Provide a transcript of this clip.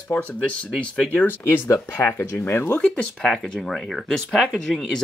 Parts of these figures is the packaging, man. Look at this packaging right here. This packaging is